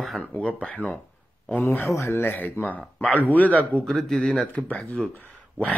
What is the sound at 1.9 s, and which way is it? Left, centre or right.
Speech, left.